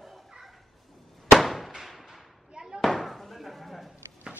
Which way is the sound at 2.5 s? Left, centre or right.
Right.